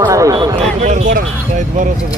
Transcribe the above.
ఉన్నది. రైతు భరోసా.